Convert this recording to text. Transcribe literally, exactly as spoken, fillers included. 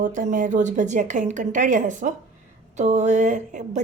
તમે રોજ ભજીયા ખાઈને કંટાળ્યા હશો, તો.